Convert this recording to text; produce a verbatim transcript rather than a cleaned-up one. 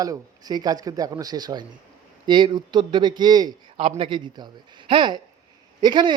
সেই কাজ কিন্তু এখনও শেষ হয়নি। এর উত্তর দেবে কে? আপনাকেই দিতে হবে। হ্যাঁ, এখানে।